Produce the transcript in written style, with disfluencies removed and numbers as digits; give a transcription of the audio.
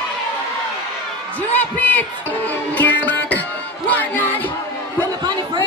Drop it. Care back. One night. When me on the